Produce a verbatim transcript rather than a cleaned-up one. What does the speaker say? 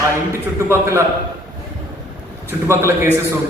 ఆ ఇంటి చుట్టుపక్కల చుట్టుపక్కల కేసెస్.